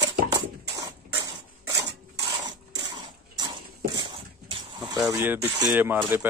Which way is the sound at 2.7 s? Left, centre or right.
Centre.